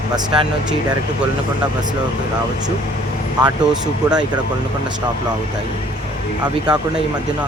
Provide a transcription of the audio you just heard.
Bus stand నుంచి direct Kolanukonda బస్సులో రావచ్చు. ఆటోస్ కూడా ఇక్కడ కొలనుకొండ స్టాప్లో అవుతాయి. అవి కాకుండా ఈ మధ్యన